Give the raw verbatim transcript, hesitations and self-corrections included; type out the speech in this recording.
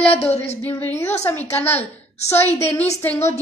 Jugadores, bienvenidos a mi canal. Soy Denis, tengo